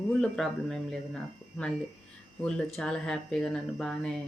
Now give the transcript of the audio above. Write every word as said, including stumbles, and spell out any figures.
ఊళ్ళో ప్రాబ్లం ఏం లేదు నాకు. మళ్ళీ ఊళ్ళో చాలా హ్యాపీగా నన్ను బాగానే.